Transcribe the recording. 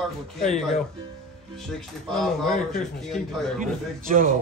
There you go. $65. Merry Christmas. Keep it. Joe.